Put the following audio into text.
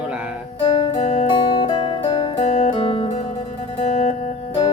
ลา โด